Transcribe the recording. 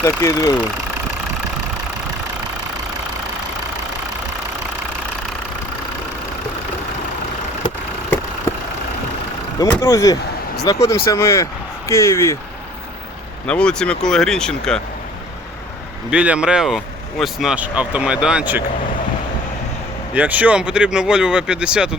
Такий двигун. Тому, друзі, знаходимося ми в Києві на вулиці Миколи Грінченка біля МРЕО. Ось наш автомайданчик. Якщо вам потрібно Volvo V50, у